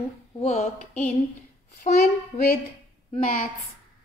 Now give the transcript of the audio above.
Work in Fun with Maths.